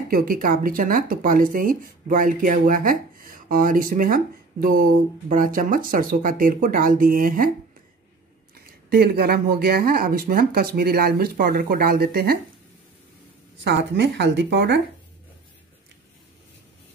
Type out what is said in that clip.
क्योंकि काबुली चना तो पहले से ही बॉयल किया हुआ है। और इसमें हम 2 बड़ा चम्मच सरसों का तेल को डाल दिए हैं। तेल गरम हो गया है। अब इसमें हम कश्मीरी लाल मिर्च पाउडर को डाल देते हैं, साथ में हल्दी पाउडर।